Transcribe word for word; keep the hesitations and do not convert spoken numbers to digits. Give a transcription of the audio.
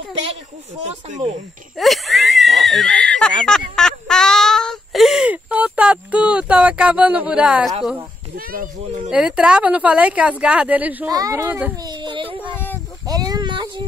Pega com força, amor. Ô, Tatu, tava cavando o buraco. Ele travou no... Ele trava, não falei que as garras dele grudam? Ele não, ele não morde.